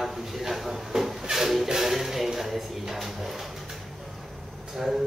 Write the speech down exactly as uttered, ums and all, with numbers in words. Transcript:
ผมชื่อดากอนครับวันนี้จะมาเล่นเพลงทะเลสีดำครับ ทะ